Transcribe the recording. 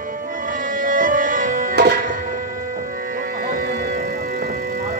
जो कहोगे मैं कहना तुम्हारा।